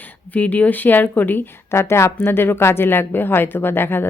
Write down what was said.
Video share করি, তাতে আপনাদেরও কাজে লাগবে হয়তো বা দেখা।